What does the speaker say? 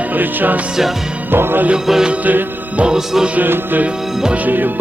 Причастя, Бога любити, Богу служити, Божій любові.